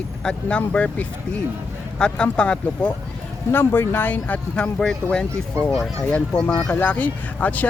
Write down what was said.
At number 15. At ang pangatlo po, number 9 at number 24. Ayan po mga kalaki. At